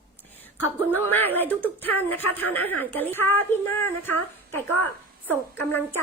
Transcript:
ขอบคุณมาก ๆ เลยทุก ๆ ท่านนะคะ ทานอาหารกันเลยค่ะพี่หน้านะคะ ไก่ก็ส่งกำลังใจ